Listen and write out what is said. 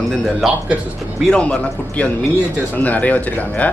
வந்து இந்த locker system, பீரோ மாதிரிலாம் குட்டி அந்த மினியேச்சர்ஸ் வந்து நிறைய வச்சிருக்காங்க.